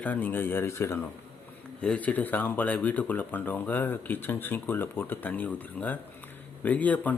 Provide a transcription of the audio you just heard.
நீங்கள் எரிச்சிடணும். எரிச்சிட்டு சாம்பலை வீட்டுக்குள்ளே பண்ணுறவங்க கிச்சன் சிங்க்குள்ளே போட்டு தண்ணி ஊற்றிடுங்க. வெளியே.